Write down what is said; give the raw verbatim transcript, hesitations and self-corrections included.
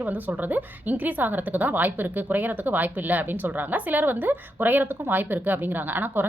வந்து சொல்கிறது இன்க்ரீஸ் ஆகிறதுக்கு தான் வாய்ப்பு இருக்குது, குறையறதுக்கு வாய்ப்பு இல்லை அப்படின்னு சொல்கிறாங்க. சிலர் வந்து குறையறதுக்கும் வாய்ப்பு இருக்குது அப்படிங்கிறாங்க. ஆனால்.